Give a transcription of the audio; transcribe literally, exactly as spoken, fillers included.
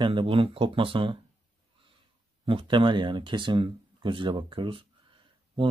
De bunun kopmasını muhtemel, yani kesin gözüyle bakıyoruz. Bunu